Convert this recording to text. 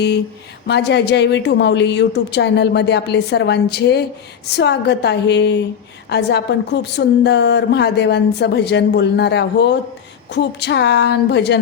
माझ्या जय विठू माऊली यूट्यूब चॅनलमध्ये आपले सर्वांचे स्वागत आहे. आज आपण खूप सुंदर महादेवांचं भजन बोलणार आहोत. खूप छान भजन.